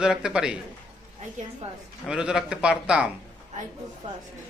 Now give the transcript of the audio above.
রাখতে পারি। I can fast. আমি রোজা রাখতে পারতাম। I could fast.